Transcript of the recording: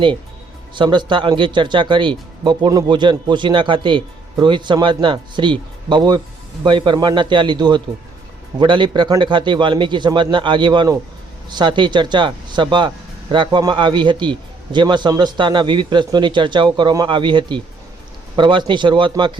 સમરસતા અંગે ચર્ચા કરી બપોરનું ભોજન પોશીના ખાતે રોહિત સમાજના શ્રી બાબુભાઈ પરમારના ત્યાં લીધું હતું. વડાલી પ્રખંડ ખાતે વાલ્મીકી સમાજના આગેવાનો સાથે ચર્ચા સભા રાખવામાં આવી હતી, જેમાં સમરસતાના વિવિધ પ્રશ્નોની ચર્ચાઓ કરવામાં આવી હતી. પ્રવાસની શરૂઆતમાં.